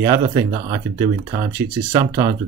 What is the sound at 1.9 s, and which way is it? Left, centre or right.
Speech, centre.